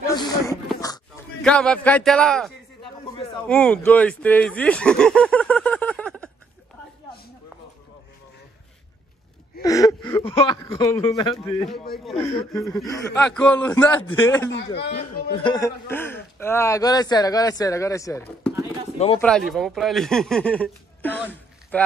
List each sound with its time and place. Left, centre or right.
0.1 s a sound: centre
0.7 s speech: centre
9.6 s speech: centre
11.3 s speech: centre
12.2 s a man's voice: centre
14.5 s speech: left
15.3 s a man's voice: centre